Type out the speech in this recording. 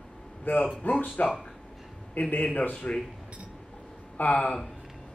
The broodstock in the industry.